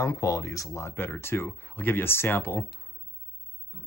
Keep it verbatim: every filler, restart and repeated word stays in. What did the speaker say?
Sound quality is a lot better too. I'll give you a sample.